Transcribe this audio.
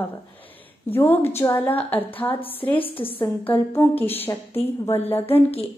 योग ज्वाला अर्थात श्रेष्ठ संकल्पों की शक्ति व लगन की।